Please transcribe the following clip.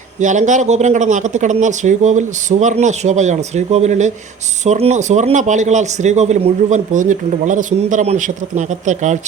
ഈ അലങ്കാര ഗോപുരം കടന്ന് അകത്ത് കടന്നാൽ ശ്രീകോവിൽ സുവർണ ശോഭയാണ്. ശ്രീകോവിലിനെ സുവർണ പാളികളാൽ ശ്രീകോവിൽ മുഴുവൻ പൊതിഞ്ഞിട്ടുണ്ട്. വളരെ സുന്ദരമാണ് ക്ഷേത്രത്തിനകത്തെ കാഴ്ച.